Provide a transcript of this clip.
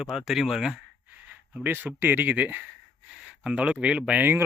பார்த்தா தெரியும் பாருங்க, அப்படியே சுட்டு எரிக்குது. அந்த அளவுக்கு வெயில் பயங்கர.